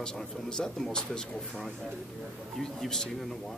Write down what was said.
On film, is that the most physical front you've seen in a while?